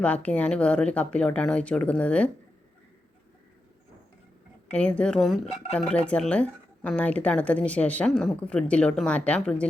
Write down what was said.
ബാക്കി ഞാൻ വേറൊരു കപ്പിലോട്ടാണ് ഒഴിച്ചു കൊടുക്കുന്നത്. ഇനി ഇത് റൂം ടെമ്പറേച്ചറിൽ നന്നായിട്ട് തണുത്തതിന് ശേഷം നമുക്ക് ഫ്രിഡ്ജിലോട്ട് മാറ്റാം. ഫ്രിഡ്ജിൽ.